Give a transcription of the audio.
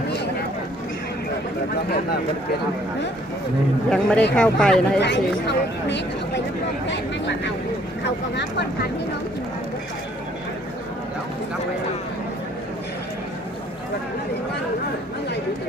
ยังไม่ได้เข้าไปนะ FC เขาแม่ก็เอาไปรับรองแพทย์มาให้เขาเขาก็มาผ่อนผันให้น้องกิน